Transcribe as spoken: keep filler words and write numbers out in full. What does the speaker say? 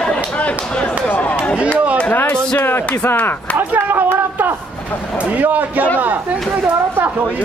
いいよ。ナイスアッキーさん。秋山が笑った。いいよ秋山。先生で笑った。